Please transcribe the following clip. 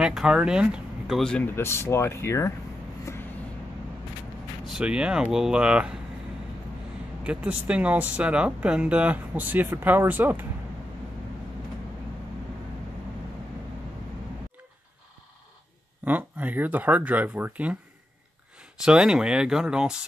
Card in. It goes into this slot here. So yeah, we'll get this thing all set up and we'll see if it powers up. Oh, I hear the hard drive working. So anyway, I got it all set.